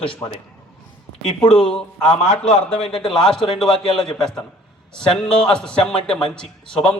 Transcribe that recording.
చతుష్పదే. ఇప్పుడు ఆ మాటలో అర్థం ఏంటంటే లాస్ట్ రెండు వాక్యాల్లో చెప్పేస్తాను. శన్నో అస్తు, శమ్ అంటే మంచి, శుభం.